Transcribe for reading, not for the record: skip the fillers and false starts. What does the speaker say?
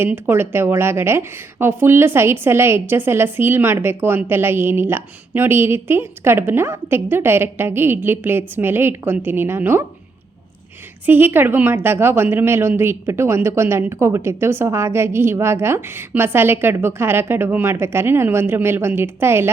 ಬೆಂದ್ಕೊಳ್ಳುತ್ತೆ ಒಳಗಡೆ. Full sides ಎಲ್ಲ, edges ಎಲ್ಲ ಸೀಲ್ ಮಾಡಬೇಕು ಅಂತೆಲ್ಲ ಏನಿಲ್ಲ. ನೋಡಿ, ಈ ರೀತಿ ಕಡುಬನ್ನ ತೆಗೆದು ಡೈರೆಕ್ಟಾಗಿ ಇಡ್ಲಿ ಪ್ಲೇಟ್ಸ್ ಮೇಲೆ ಇಟ್ಕೊತೀನಿ ನಾನು. ಸಿಹಿ ಕಡುಬು ಮಾಡಿದಾಗ ಒಂದ್ರ ಮೇಲೊಂದು ಇಟ್ಬಿಟ್ಟು ಒಂದಕ್ಕೊಂದು ಅಂಟ್ಕೊಬಿಟ್ಟಿತ್ತು. ಸೊ ಹಾಗಾಗಿ ಇವಾಗ ಮಸಾಲೆ ಕಡುಬು, ಖಾರ ಕಡುಬು ಮಾಡಬೇಕಾದ್ರೆ ನಾನು ಒಂದ್ರ ಮೇಲೆ ಒಂದು ಇಡ್ತಾ ಇಲ್ಲ.